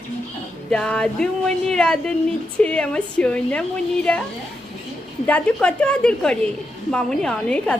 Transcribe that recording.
দাদুমণির আদর নিচ্ছে আমার সোনামণিরা। দাদু কত আদর করে, মামুনি অনেক।